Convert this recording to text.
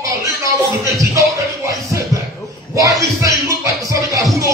Leonardo da Vinci. No, that is why he said that. Why did he say he looked like the Son of God? Who knows?